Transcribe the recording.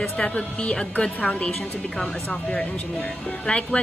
That would be a good foundation to become a software engineer. Like when